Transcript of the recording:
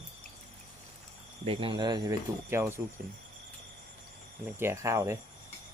เบรกหนึ่งแล้วสิไปจุแก้วสู้กิน มันแก่ข้าวเลย